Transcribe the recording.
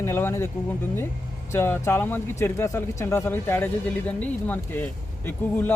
నిల్వ అనేది ఎక్కువగా ఉంటుంది. చాలామందికి చెరుకు రసాలకి చిన్న రసాలకి తేడా అయితే తెలియదండి. ఇది మనకి ఎక్కువ గుళ్ళ.